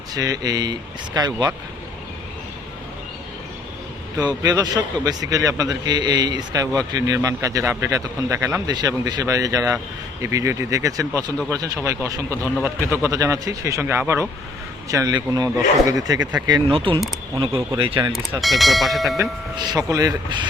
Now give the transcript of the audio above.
হচ্ছে এই sky walk. তো প্রিয় দর্শক, বেসিক্যালি আপনাদেরকে এই স্কাই ওয়াকটির নির্মাণ কাজের আপডেট এতক্ষণ দেখালাম। দেশে এবং দেশের বাইরে যারা এই ভিডিওটি দেখেছেন, পছন্দ করেছেন, সবাইকে অসংখ্য ধন্যবাদ, কৃতজ্ঞতা জানাচ্ছি। সেই সঙ্গে আবারও চ্যানেলে কোনো দর্শক যদি থেকে থাকেন নতুন, অনুগ্রহ করে এই চ্যানেলটি সাবস্ক্রাইব করে পাশে থাকবেন। সকলের।